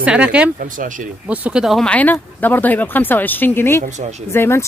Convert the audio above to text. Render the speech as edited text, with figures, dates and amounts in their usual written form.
سعرها كام؟ 25. بصوا كده اهو معانا، ده برضه هيبقى ب 25 جنيه. 25. زي ما أنتم.